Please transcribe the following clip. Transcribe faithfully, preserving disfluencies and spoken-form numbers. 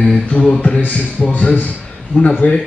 Tuvo tres esposas, una fue